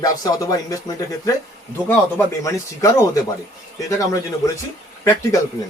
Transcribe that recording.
ব্যবসা অথবা ইনভেস্টমেন্টের ক্ষেত্রে ধোকা অথবা বেইমানির শিকারও হতে পারে। তো এটাকে আমরা জন্য বলেছি প্র্যাকটিক্যাল প্ল্যান।